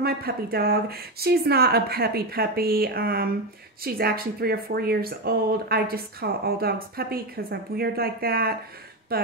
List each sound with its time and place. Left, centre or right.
0.0 s speech: right